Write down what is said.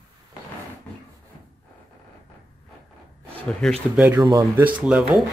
So here's the bedroom on this level.